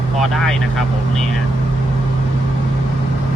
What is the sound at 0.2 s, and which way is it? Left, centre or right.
Speech, centre.